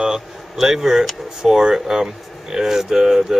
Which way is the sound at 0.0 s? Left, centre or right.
Centre.